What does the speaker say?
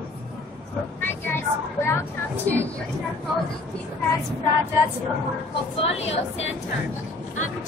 Hi guys, welcome to Yutapon EPS Project Portfolio Center. I'm